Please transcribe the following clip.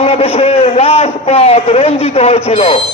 বাংলাদেশের রাজপথ রঞ্জিত হয়েছিল।